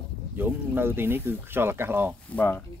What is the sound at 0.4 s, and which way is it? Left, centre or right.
Speech, right.